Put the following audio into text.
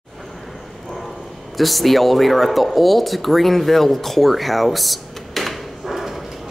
This is the elevator at the old Greenville Courthouse.